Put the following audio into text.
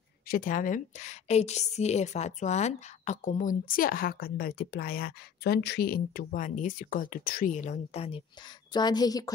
Hrethiam em? HCF ah chuan a common chiah kha kan multiply a, chuan 3 into 1 is equal to 3 alo ni ta a ni. Chuan hei hi.